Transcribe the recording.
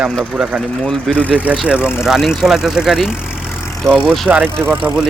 আমরা পুরাখানি মূল ভিডিও দেখে আসি এবং রানিং চালাইতেছে গাড়ি। তো অবশ্যই আরেকটি কথা বলি।